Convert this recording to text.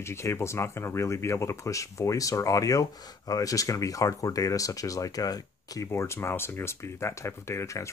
cable is not going to really be able to push voice or audio. It's just going to be hardcore data such as like keyboards, mouse, and USB, that type of data transfer.